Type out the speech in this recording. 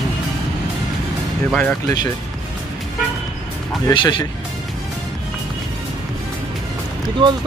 हे भाई अखिलेश आहे, हे शशी. किती वाजता?